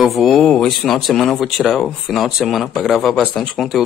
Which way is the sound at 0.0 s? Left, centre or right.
Centre.